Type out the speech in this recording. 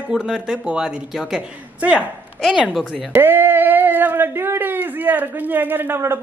കൂടുന്നവരത്ത് പോവാതിരിക്കുക. Okay, so yeah, ഇനി unbox ചെയ്യാം. നമ്മളെ ഡ്യൂഡി here. കുഞ്ഞ് എങ്ങനെയുണ്ട് നമ്മളോട്?